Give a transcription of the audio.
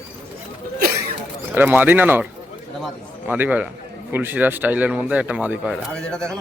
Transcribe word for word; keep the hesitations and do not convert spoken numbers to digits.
এটা মাদি না নর? মাদি পায়রা, ফুলশিরা স্টাইলের মধ্যে একটা মাদি পায়রা। আগে যেটা দেখালাম।